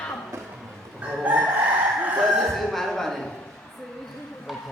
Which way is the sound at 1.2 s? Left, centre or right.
Right.